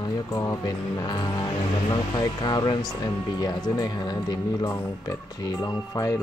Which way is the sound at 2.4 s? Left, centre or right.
Left.